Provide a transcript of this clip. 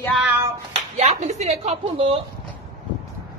Y'all finna see that car pull up.